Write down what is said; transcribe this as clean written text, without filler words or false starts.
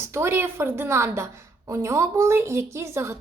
Історія Фердинанда. У нього були якісь загадкові.